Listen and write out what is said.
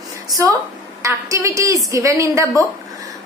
So activity is given in the book.